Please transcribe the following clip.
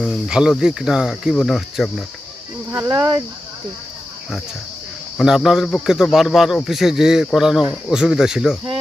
ভালো দিক না কি মনে হচ্ছে আপনার? ভালো দিক। আচ্ছা, মানে আপনাদের পক্ষে তো বারবার অফিসে যেয়ে করানো অসুবিধা ছিল। হ্যাঁ।